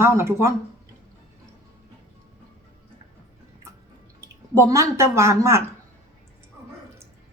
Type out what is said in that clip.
นะทุกคน บ่มันแต่หวานมาก